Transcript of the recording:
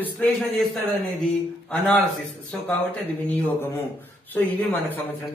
విశ్లేషణ చేస్తాడు అనేది అనాలసిస్. సో కాబట్టి అది వినియోగము. సో ఇవి మనకు సంబంధించిన.